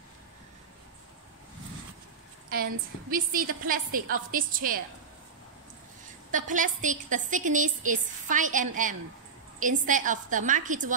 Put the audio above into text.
And we see the plastic of this chair. The plastic, the thickness is 5 mm instead of the market.